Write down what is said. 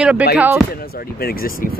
Get a big house. My YouTube channel has already been existing for